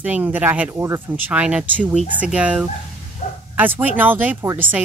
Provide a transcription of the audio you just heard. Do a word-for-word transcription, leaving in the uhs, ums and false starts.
Thing that I had ordered from China two weeks ago. I was waiting all day for it to say